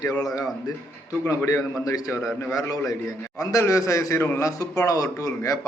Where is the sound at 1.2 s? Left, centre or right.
Left.